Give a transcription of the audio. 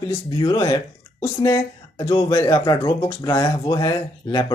Police bureau है उसने जो अपना ड्रॉप बॉक्स बनाया है वो है।